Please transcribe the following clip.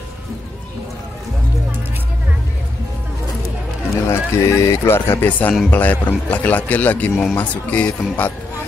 Ini lagi keluarga besan mempelai laki-laki lagi mau masuki tempat.